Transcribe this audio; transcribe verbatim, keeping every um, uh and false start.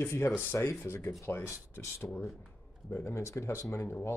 If you have a safe, is a good place to store it. But I mean, it's good to have some money in your wallet.